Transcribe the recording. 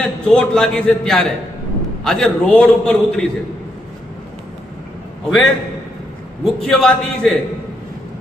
ચોટ લાગી છે ત્યારે આજે રોડ ઉપર ઉતરી છે. હવે મુખ્ય વાત એ છે.